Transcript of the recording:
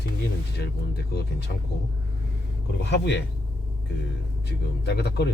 튕기는지 제일 보는데 그거 괜찮고, 그리고 하부에 그 지금 따그닥거리는.